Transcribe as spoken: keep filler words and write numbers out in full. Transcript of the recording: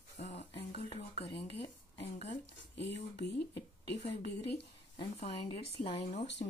Angle draw करेंगे, angle A O B eighty five degree and find its line of.